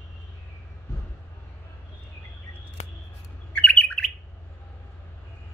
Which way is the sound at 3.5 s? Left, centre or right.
Centre.